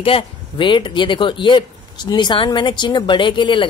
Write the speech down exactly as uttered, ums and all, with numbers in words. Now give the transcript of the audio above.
है, वेट, ये देखो ये निशान मैंने चिन्ह बड़े के लिए लगा।